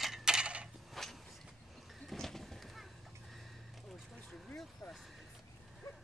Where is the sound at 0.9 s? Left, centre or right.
Centre.